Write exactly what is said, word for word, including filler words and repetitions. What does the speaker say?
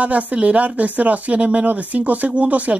De acelerar de cero a cien en menos de cinco segundos y